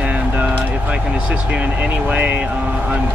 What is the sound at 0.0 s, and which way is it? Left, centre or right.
Vehicle, right.